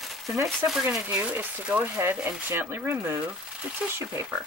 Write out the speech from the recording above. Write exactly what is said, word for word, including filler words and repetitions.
So next step we're gonna do is to go ahead and gently remove the tissue paper.